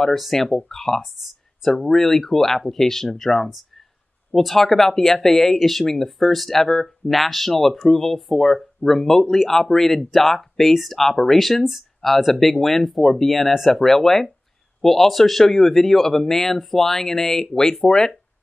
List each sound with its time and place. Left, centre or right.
0.0 s speech: centre
1.0 s speech: centre
1.7 s speech: centre